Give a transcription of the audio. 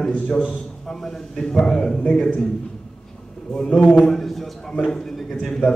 Is just permanently negative, or no woman is just permanently negative that.